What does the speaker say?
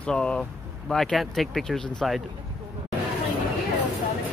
So, but I can't take pictures inside.